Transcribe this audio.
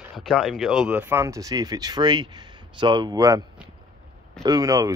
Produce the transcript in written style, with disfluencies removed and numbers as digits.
I can't even get hold of the fan to see if it's free. So who knows?